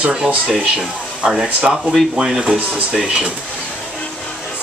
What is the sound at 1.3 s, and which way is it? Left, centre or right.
Speech, centre.